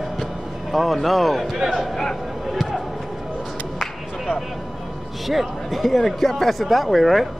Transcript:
Oh no. Shit, he had to pass it that way, right?